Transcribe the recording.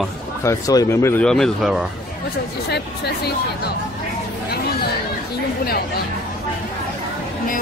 看找有没有妹子，约妹子出来玩。我手机摔碎屏了，然后呢，已经用不了了。没有。